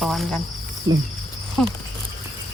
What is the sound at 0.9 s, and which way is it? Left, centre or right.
Speech, right.